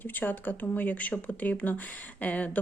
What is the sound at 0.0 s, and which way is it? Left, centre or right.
A woman's voice, left.